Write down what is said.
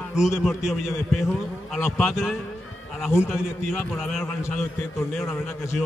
Club Deportivo Villa de Espejo, a los padres, a la Junta Directiva por haber organizado este torneo. La verdad que ha sido